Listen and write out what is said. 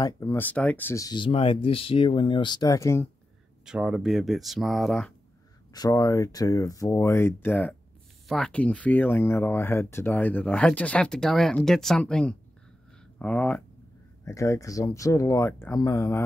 Make the mistakes as you made this year when you were stacking. Try to be a bit smarter. Try to avoid that fucking feeling that I had today that I just have to go out and get something. All right. Okay, because I'm sort of like, I'm an